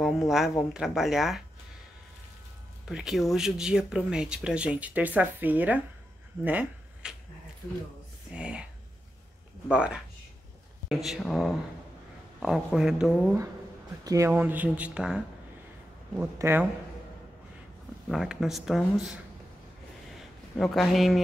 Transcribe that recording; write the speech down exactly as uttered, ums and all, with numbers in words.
Vamos lá, vamos trabalhar. Porque hoje o dia promete pra gente. Terça-feira, né? Maravilhoso. É. Bora. Gente, ó, ó o corredor. Aqui é onde a gente tá. O hotel. Lá que nós estamos. Meu carrinho.